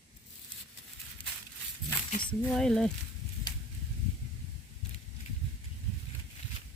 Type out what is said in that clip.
สวยๆเลย